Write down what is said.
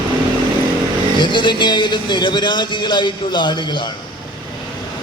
എന്തു തന്നെയായാലും നിരപരാധികളായിട്ടുള്ള ആളുകളാണ്.